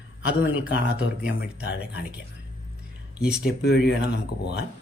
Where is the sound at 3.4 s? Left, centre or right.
Left.